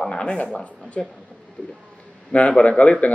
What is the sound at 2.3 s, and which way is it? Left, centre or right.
Speech, left.